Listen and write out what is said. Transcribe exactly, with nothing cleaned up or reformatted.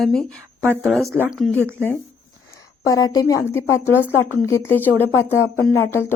मी पातळच लाटून घेतलंय. पराठे मी अगदी पातळच लाटून घेतले. जेवढे पातळ आपण लाटाल.